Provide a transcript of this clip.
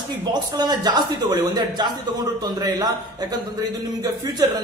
ಈ ಬಾಕ್ಸ್ ಗಳನ್ನ ಜಾಸ್ತಿ ತಗೊಳ್ಳಿ, ಒಂದೆರಡು ಜಾಸ್ತಿ ತಗೊಂಡ್ರು ತೊಂದರೆ ಇಲ್ಲ. ಯಾಕಂತಂದ್ರೆ ಇದು ನಿಮ್ಗೆ ಫ್ಯೂಚರ್.